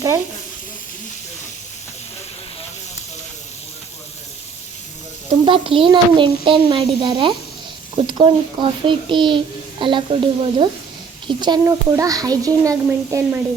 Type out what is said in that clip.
Friends. ತುಂಬ ಕ್ಲೀನಾಗಿ maintain ಮಾಡಿದ್ದಾರೆ. ಕುತ್ಕೊಂಡು ಕಾಫಿ, ಟೀ ಎಲ್ಲ ಕುಡಿಬೋದು. ಕಿಚನ್ನು ಕೂಡ ಹೈಜೀನಾಗಿ ಮೇಂಟೈನ್ ಮಾಡಿದ್ದಾರೆ.